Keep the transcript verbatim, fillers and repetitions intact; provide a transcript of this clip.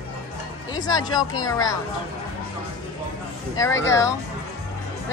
He's not joking around. There we go.